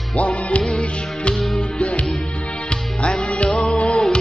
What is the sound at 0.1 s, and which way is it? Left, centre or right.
Music, left.